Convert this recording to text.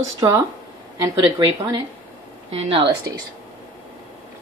Straw and put a grape on it. And now let's taste.